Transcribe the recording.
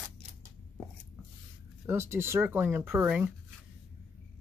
Dusty's circling and purring.